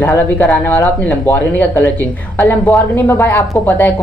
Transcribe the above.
फिलहाल अभी कराने वाला हूँ अपनी लैम्बोर्गिनी का कलर चेंज। और लैम्बोर्गिनी में भाई आपको पता है।